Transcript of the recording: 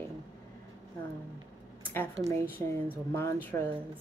Affirmations or mantras.